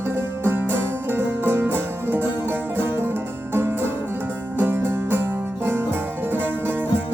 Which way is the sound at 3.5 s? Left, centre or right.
Right.